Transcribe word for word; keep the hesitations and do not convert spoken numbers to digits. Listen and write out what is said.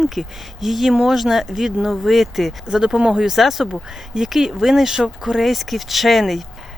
Її можна відновити за допомогою засобу, який винайшов корейський вчений.